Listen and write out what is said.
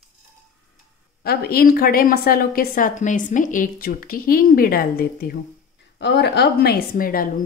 अब इन खड़े मसालों के साथ मैं इसमें एक चुटकी हींग भी डाल देती हूँ। और अब मैं इसमें डालूंगी।